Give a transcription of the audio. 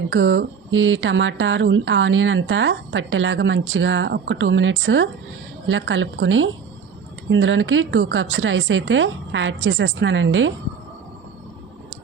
Egg, ఈ టమాటా, onion అంతా పట్టేలాగా మంచిగా ఒక 2 మినిట్స్ ఇలా కలుపుకుని ఇందులోనికి 2 కప్స్ రైస్ అయితే యాడ్ చేసేస్తున్నానండి.